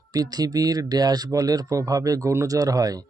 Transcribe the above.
পৃথিবীর ড্যাশ বলের প্রভাবে ঘূর্ণিঝড় হয়।